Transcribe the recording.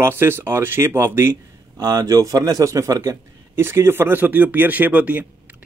Process और shape of the जो furnace है उसमें फ़र्क है। इसकी जो फर्नेस होती है वो पियर शेप होती है।